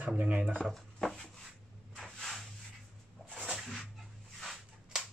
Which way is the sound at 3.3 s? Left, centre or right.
Centre.